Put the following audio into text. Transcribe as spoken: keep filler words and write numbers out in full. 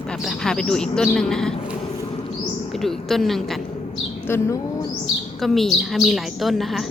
ไปไปพาไปดูอีกต้นหนึ่งนะคะ ไปดูอีกต้นหนึ่งกัน ต้นนู้นก็มีนะคะ มีหลายต้นนะคะ